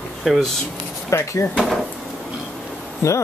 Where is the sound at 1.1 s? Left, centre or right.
Left.